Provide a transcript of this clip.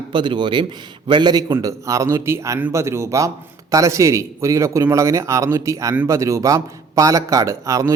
രൂപ വരെയും, വെള്ളരിക്കുണ്ട് 650 രൂപ, തലശ്ശേരി 1 കിലോ കുരുമുളകിന് 650 രൂപ, പാലക്കാട്.